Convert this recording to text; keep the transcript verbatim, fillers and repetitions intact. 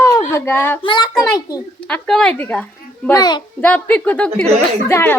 बघा. मला अक्का माहिती. अक्का माहिती का? बर, जा पिकू तो तिकडे बस झाडा.